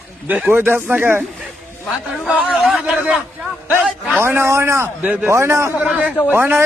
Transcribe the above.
কই দেস না কে? হয় না, হয় না, হয় না, হয় না।